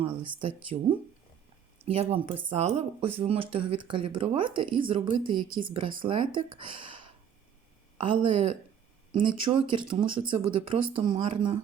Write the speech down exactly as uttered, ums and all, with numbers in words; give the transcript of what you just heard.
Статтю. Я вам писала, ось ви можете його відкалібрувати і зробити якийсь браслетик, але не чокер, тому що це буде просто марна.